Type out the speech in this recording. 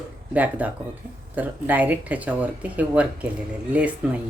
Back दाखवते. तर direct ह्याच्यावरती हे वर्क केलेलं आहे, लेस नाही.